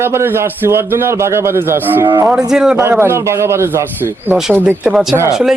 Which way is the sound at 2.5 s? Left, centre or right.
Centre.